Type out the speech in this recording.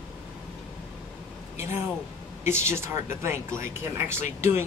You know, it's just hard to think, like, him actually doing